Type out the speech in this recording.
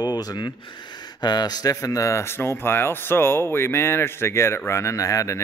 Frozen, stiff in the snow pile, so we managed to get it running. I had an